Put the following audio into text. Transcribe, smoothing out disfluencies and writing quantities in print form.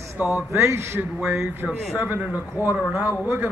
Starvation wage of 7.25 an hour. We're going